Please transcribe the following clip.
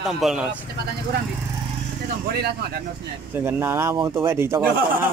Tombol nos. Kecepatannya kurang di. Kita tombol langsung ada nosnya. Sing kena wong tuwek dicokot.